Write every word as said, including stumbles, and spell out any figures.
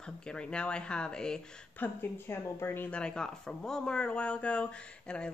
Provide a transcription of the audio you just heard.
Pumpkin. Right now I have a pumpkin candle burning that I got from Walmart a while ago, and I